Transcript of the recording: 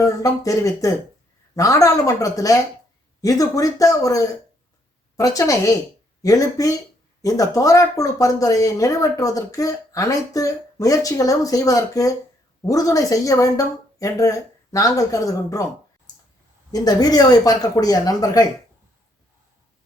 தெரிவித்து நாடாளுமன்றத்தில் இது குறித்த ஒரு பிரச்சனையை எழுப்பி இந்த தோராட் குழு பரிந்துரையை நிறைவேற்றுவதற்கு அனைத்து முயற்சிகளையும் செய்வதற்கு உறுதுணை செய்ய வேண்டும் என்று நாங்கள் கருதுகின்றோம். இந்த வீடியோவை பார்க்கக்கூடிய நண்பர்கள்.